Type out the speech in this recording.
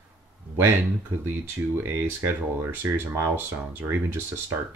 When could lead to a schedule or a series of milestones or even just a start